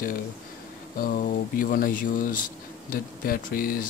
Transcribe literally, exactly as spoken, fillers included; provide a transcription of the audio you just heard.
uh, uh, you wanna use the batteries.